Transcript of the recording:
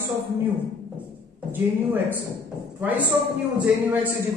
Of nu J nu x, twice of nu J nu x is.